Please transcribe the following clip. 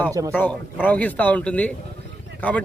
ప్రవహిస్తూ ఉంటుంది. కాబట్టి.